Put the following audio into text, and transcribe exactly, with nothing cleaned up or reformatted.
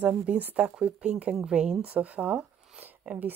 I've been stuck with pink and green so far, and this.